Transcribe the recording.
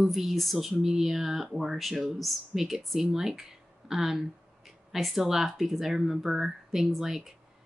Movies, social media, or shows make it seem like. I still laugh because I remember things like